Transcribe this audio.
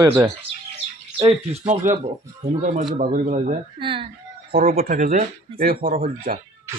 ইয়াতে এই ভীষ্মক যে ধেনুকাৰ মাৰি যে বাগৰি পেলাই যে শৰৰ ওপৰত থাকে যে, এই শৰশয্যা।